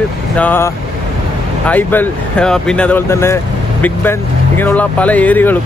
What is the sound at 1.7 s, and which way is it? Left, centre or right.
Speech, centre.